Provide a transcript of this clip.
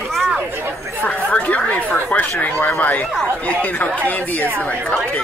Forgive me for questioning why my, candy is in a cupcake.